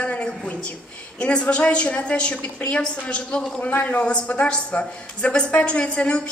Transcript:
Населених пунктів. І незважаючи на те, що підприємствами житлово-комунального господарства забезпечується необхідна